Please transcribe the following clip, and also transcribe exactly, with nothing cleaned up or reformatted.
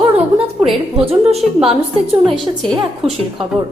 রঘুনাথপুরের ভোজন রসিক মানুষদের জন্য এসেছে এক খুশির খবর।